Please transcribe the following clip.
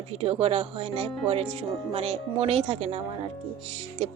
Video করা হয় নাই, পরের মানে মনেই থাকে না আমার আর কি। তো।